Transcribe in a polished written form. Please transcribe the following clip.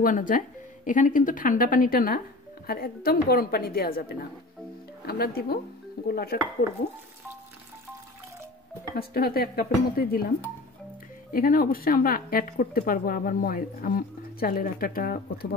ডুবানো যায়। এখানে কিন্তু ঠান্ডা পানিটা না, আর একদম গরম পানি দেওয়া যাবে না। আমরা দিব, গোলাটা করব। ফার্স্টে হয়তো এক কাপের মতোই দিলাম। এখানে অবশ্যই আমরা অ্যাড করতে পারবো আবার চালের আটাটা অথবা।